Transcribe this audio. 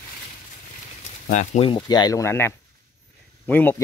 Nguyên một dài luôn nè anh em. Nguyên một.